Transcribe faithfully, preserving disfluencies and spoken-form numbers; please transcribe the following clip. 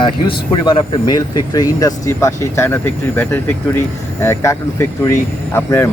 Huge পরিমাণ আপনার mail factory, industry, পাশে China factory, battery factory, carton factory, আপনার।